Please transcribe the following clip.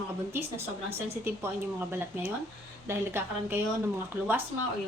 Mga buntis na sobrang sensitive po ang inyong mga balat ngayon dahil nagkakaroon kayo ng mga chloasma or yung